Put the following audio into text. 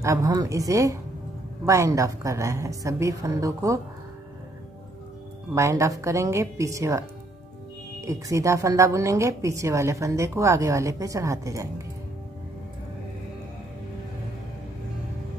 अब हम इसे बाइंड ऑफ कर रहे हैं। सभी फंदों को बाइंड ऑफ करेंगे, पीछे एक सीधा फंदा बुनेंगे, पीछे वाले फंदे को आगे वाले पे चढ़ाते जाएंगे।